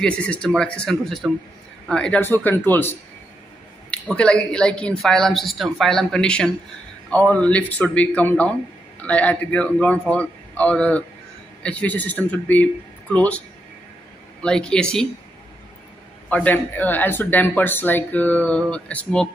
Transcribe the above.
System or access control system. It also controls. Okay, like in fire alarm system, fire alarm condition, all lifts should be come down, like at the ground floor, or HVAC system should be closed, like AC, or also dampers like smoke.